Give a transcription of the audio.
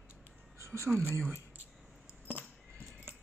书上没有。